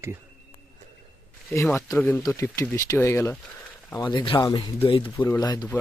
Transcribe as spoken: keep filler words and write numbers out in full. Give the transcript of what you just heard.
এই মাত্র কিন্তু টিপটিপ বৃষ্টি হয়ে গেল আমাদের গ্রামে এই দুপুরবেলায়, দুপুর।